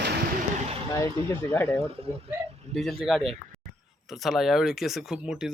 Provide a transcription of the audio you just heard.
नाही, डिझेलची गाडी आहे वाटतं बहुतेक. डिझेलची गाडी आहे. तर चला, यावेळी केस खूप मोठी.